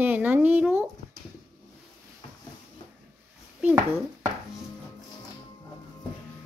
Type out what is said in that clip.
ねえ、何色？ピンク？